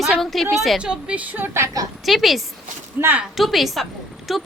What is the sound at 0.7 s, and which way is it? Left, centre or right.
Speech, centre.